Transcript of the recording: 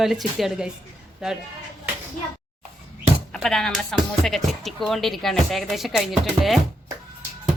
പോലെ ചുറ്റിയാണ് ഗൈസ്. ഇതാണ്. അപ്പോൾ അതാണ് നമ്മളെ സമൂസയൊക്കെ ചുറ്റിക്കൊണ്ടിരിക്കുകയാണ് കേട്ടോ. ഏകദേശം കഴിഞ്ഞിട്ടുണ്ട്.